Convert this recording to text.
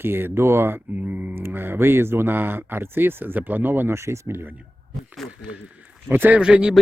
До виїзду на Арциз заплановано 6 мільйонів. Оце вже ніби.